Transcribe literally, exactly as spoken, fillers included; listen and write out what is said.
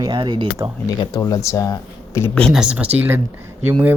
May-ari dito, hindi katulad sa Pilipinas, Basilan. Yung mga